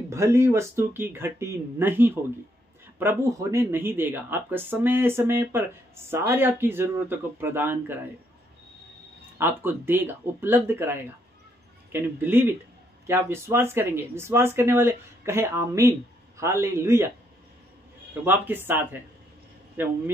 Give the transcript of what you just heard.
भली वस्तु की घटी नहीं होगी। प्रभु होने नहीं देगा। आपका समय समय पर सारे आपकी जरूरतों को प्रदान कराएगा, आपको देगा, उपलब्ध कराएगा। Can you believe it? क्या आप विश्वास करेंगे? विश्वास करने वाले कहे आमीन, हालेलुया। प्रभु आपके साथ है।